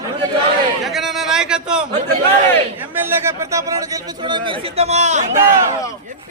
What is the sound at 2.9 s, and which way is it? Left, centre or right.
A man's voice, centre.